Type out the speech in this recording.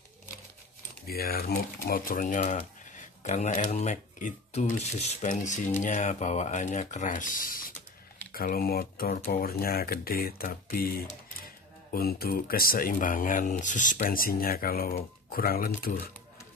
Biar motornya, karena Airmax itu suspensinya bawaannya keras. Kalau motor powernya gede tapi untuk keseimbangan suspensinya kalau kurang lentur,